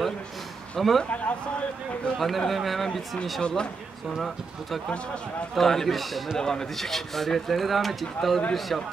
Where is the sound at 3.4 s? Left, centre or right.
Left.